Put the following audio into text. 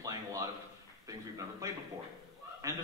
Playing a lot of things we've never played before. And